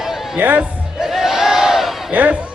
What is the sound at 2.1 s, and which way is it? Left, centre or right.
Speech, right.